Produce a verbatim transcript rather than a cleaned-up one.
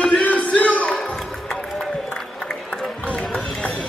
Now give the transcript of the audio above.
Dirceu.